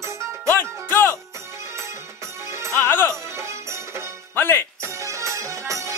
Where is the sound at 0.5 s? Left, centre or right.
Left.